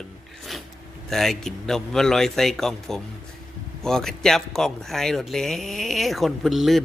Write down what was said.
ถ่ายกินนมมาลอยใส่กล้องผม พ่อก็จับกล้องถ่ายโลดแหล้ว คนเพิ่นลื่น